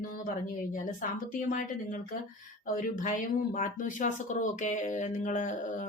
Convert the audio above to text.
എന്ന് പറഞ്ഞു കഴിഞ്ഞാൽ സാമ്പത്തികമായിട്ട് നിങ്ങൾക്ക് ഒരു ഭയവും ആത്മവിശ്വാസക്കുറവും ഒക്കെ നിങ്ങൾ.